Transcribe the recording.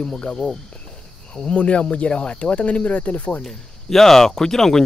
Umugabo umuntu yamugeraho ate? Watanga nimero ya telefone? Ya, kugira ngo.